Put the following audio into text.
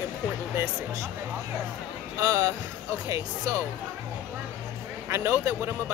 Important message. Okay, so I know that what I'm about